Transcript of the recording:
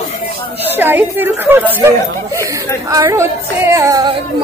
শাই feel করছে। আর হচ্ছে।